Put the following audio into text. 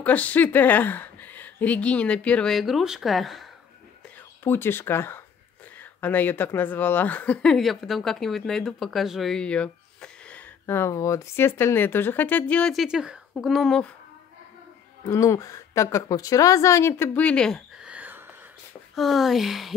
Шитая Регинина первая игрушка. Путишка. Она ее так назвала. Я потом как-нибудь найду, покажу ее. Вот. Все остальные тоже хотят делать этих гномов. Ну, так как мы вчера заняты были. Ай,